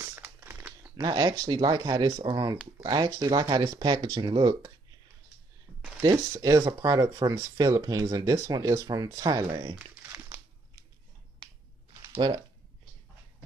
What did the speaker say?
And I actually like how this packaging look. This is a product from the Philippines, and this one is from Thailand. But